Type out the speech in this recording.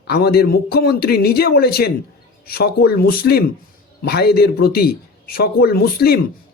আমাদের মুখ্যমন্ত্রী নিজে বলেছেন সকল মুসলিম ভাইদের প্রতি, সকল মুসলিম।